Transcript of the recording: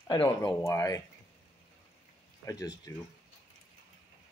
I don't know why. I just do.